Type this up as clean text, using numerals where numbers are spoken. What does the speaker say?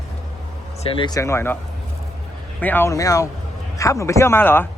เสียงเล็กเสียงหน่อยเนาะ ไม่เอาหนูไม่เอา ครับหนูไปเที่ยวมาเหรอ